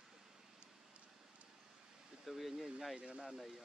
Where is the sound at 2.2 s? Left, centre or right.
Centre.